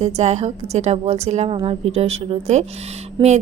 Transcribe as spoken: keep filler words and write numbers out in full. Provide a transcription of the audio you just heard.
যাই হোক, যেটা বলছিলাম আমার ভিডিওর শুরুতে, মেয়ে।